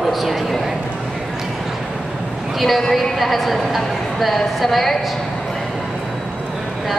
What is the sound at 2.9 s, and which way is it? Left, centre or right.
A woman's voice, centre.